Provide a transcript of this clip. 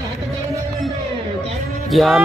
ଜ୍ଞାନ।